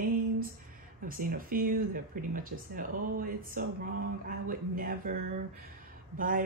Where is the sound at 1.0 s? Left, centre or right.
Right.